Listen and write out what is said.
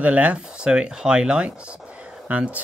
The left so it highlights, and